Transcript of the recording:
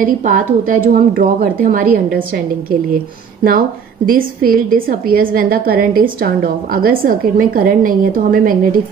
Path होता है जो हम ड्रॉ करते हैं हमारी अंडरस्टैंडिंग के लिए। Now this field disappears when the current is turned off. अगर सर्किट में करंट नहीं है तो हमें मैग्नेटिक